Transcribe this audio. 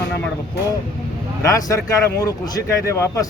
ಮನ್ನಾ ಮಾಡಬೇಕು. ರಾಜ್ಯ ಸರ್ಕಾರ ಮೂರು ಕೃಷಿ ಕಾಯ್ದೆ ವಾಪಸ್.